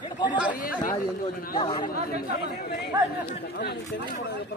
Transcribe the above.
Charge எங்க வச்சுட்டு போற?